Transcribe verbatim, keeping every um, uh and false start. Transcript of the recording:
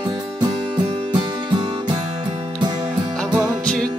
I want you.